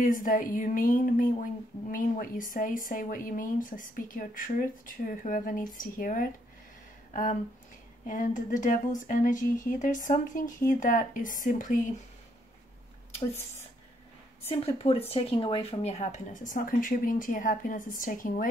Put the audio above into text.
Is that you mean what you say, say what you mean. So speak your truth to whoever needs to hear it. And the devil's energy here, there's something here that is simply put, it's taking away from your happiness. It's not contributing to your happiness, it's taking away.